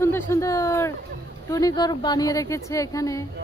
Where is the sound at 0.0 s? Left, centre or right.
Centre.